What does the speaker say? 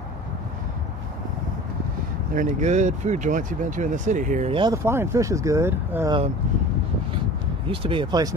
Are there any good food joints you've been to in the city here? Yeah, the Flying Fish is good. Used to be a place